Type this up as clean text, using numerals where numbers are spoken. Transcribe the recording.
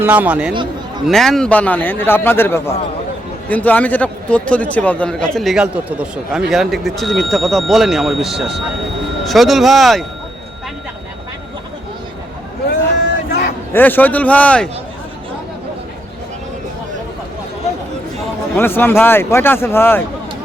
না মানেন, নেন বা না নেন, এটা আপনাদের ব্যাপার। কিন্তু আমি যেটা তথ্য দিচ্ছি বাবজানের কাছে, লিগাল তথ্য দর্শক, আমি গ্যারান্টি দিচ্ছি যে মিথ্যা কথা বলেনি, আমার বিশ্বাস। শহীদুল ভাই, এ শহীদুল ভাই, ওয়ালাইকুম সালাম ভাই, কয়টা আছে ভাই?